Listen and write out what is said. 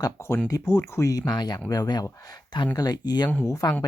กับคนที่พูดคุยมาอย่างแว่วๆ ท่านก็เลยเอียงหูฟังไป